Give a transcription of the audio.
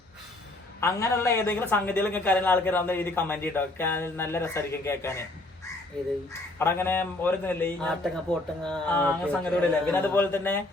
അങ്ങനെയുള്ള ഏതെങ്കിലും സംഗതികൾ നിങ്ങൾക്ക് അറിയുന്ന ആൾക്കാർ അന്ന് എഴുതി കമന്റ് ചെയ്തോ, നല്ല രസമായിരിക്കും കേൾക്കാന്. ഏത്? അവിടെ അങ്ങനെ ഓരോന്നില്ലേ ഈ ആട്ടങ്ങ പോട്ടങ്ങ. അങ്ങനെ സംഗതികളില്ലേ. പിന്നെ അതുപോലെ തന്നെ.